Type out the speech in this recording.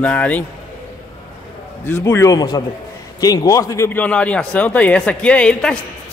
Nada, hein? Desbulhou, moçada. Quem gosta de ver o bilionário em ação, tá aí. Essa aqui é ele, tá.